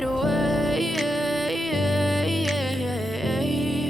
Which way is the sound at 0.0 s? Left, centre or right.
Centre.